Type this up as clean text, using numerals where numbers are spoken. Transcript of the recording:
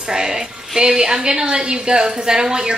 Friday. Baby, I'm going to let you go because I don't want your